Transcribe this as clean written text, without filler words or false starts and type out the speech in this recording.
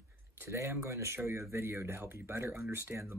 Today I'm going to show you a video to help you better understand the